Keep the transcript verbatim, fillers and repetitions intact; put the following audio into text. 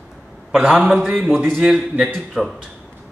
প্ৰধানমন্ত্ৰী মোদীজীৰ নেতৃত্বত।